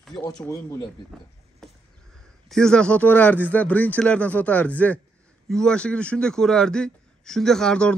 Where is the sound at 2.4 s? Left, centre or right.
Centre.